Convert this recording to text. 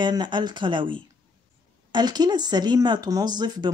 الكلوي. الكلى السليمة تنظف.